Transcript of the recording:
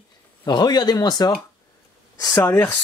Regardez-moi ça. Ça a l'air